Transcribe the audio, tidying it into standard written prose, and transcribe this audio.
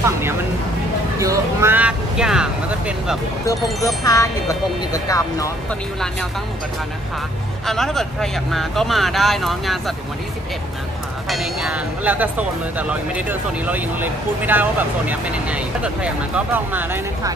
ฝั่งเนี้ยมัน เยอะมากทุกอย่างมันจะเป็นแบบเสื้อผ้ากิจกรรมเนาะตอนนี้อยู่ร้านแนวตั้งหมูกระทะนะคะอ่ะแล้วถ้าเกิดใครอยากมาก็มาได้เนาะงานจัดถึงวันที่ 11 นะคะภายในงานแล้วแต่โซนเลยแต่เรายังไม่ได้เดินโซนนี้เรายังเลยพูดไม่ได้ว่าแบบโซนเนี้ยเป็นยังไง ถ้าเกิดใครอยากมาก็ลองมาได้นะคะ